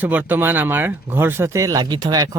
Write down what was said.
বৰ্তমান আমাৰ ঘৰ ওচৰতে লাগি থকা এখন।